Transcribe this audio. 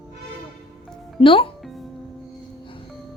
No.